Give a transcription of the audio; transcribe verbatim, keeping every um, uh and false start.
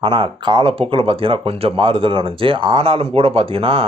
ஆனால் காலப்போக்கில் பார்த்தீங்கன்னா கொஞ்சம் மாறுதல் நடந்துச்சு. ஆனாலும் கூட பார்த்தீங்கன்னா.